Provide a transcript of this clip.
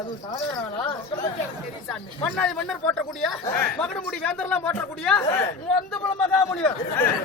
சாதாரண மன்னாதி மன்னர் போற்றக்கூடிய, மகனமுடி வேந்தர்லாம் போற்றக்கூடிய மொந்த மகாமுனிவர்.